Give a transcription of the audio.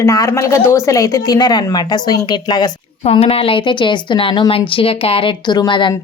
నార్మల్గా దోశలు అయితే తినరనమాట. సో ఇంక ఇట్లాగా పొంగనాలు అయితే చేస్తున్నాను. మంచిగా క్యారెట్ తురుము అదంతా.